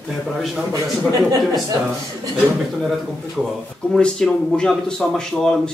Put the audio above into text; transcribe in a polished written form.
Ne, právě že naopak, já jsem velký optimista a jenom bych to nerad komplikoval. Komunisti, no možná by to s váma šlo, ale musí.